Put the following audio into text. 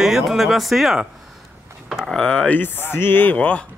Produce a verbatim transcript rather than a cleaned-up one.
Aí, outro negócio aí, ó. Aí sim, hein, ó.